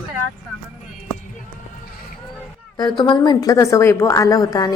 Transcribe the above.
तर तुम्हाला म्हटलं तसं वैभव आला होता आणि.